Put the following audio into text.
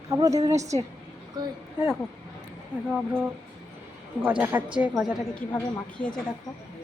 আবরো দিদুন এসছে। এই দেখো দেখো অভ্র গজা খাচ্ছে, গজাটাকে কিভাবে মাখিয়েছে দেখো।